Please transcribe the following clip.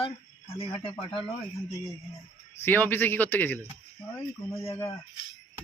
কালীঘাটে পাঠালো, এখান থেকে এখানে। সিএম অফিসে কি করতে গেছিলেন? ওই কোনো জায়গা।